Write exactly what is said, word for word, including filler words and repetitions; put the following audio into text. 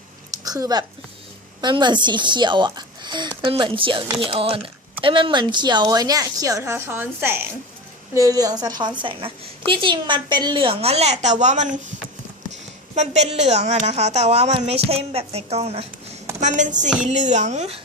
คือแบบ มันเหมือนสีเขียวอะ มันเหมือนเขียวนีออนอะเอ้ยมันเหมือนเขียวไอ้เนี่ยเขียวสะท้อนแสง หรือเหลืองสะท้อนแสงนะ ที่จริงมันเป็นเหลืองนั่นแหละ แต่ว่ามัน มันเป็นเหลืองอะนะคะ แต่ว่ามันไม่ใช่แบบในกล้องนะ มันเป็นสีเหลือง